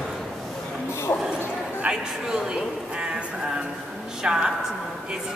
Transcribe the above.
I truly am shocked. It's